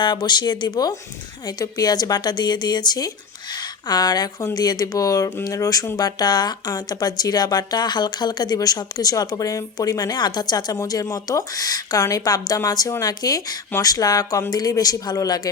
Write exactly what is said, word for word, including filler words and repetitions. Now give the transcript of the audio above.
বসিয়ে দিব। এই তো পেঁয়াজ বাটা দিয়ে দিয়েছি, আর এখন দিয়ে দিব রসুন বাটা, তারপর জিরা বাটা, হালকা হালকা দিব সব কিছু অল্প পরিমাণে, আধা চা চামচের মতো, কারণ এই পাবদা মাছেও নাকি মশলা কম দিলেই বেশি ভালো লাগে।